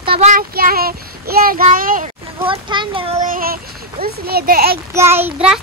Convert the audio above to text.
तबाह किया है। ये गाय बहुत ठंड हो गए हैं, इसलिए तो एक गाय।